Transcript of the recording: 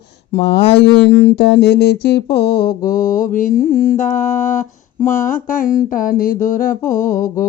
మా ఇంట నిలిచిపో గోవిందా, మా కంట నిదురపో.